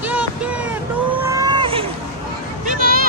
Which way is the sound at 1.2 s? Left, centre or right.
Centre.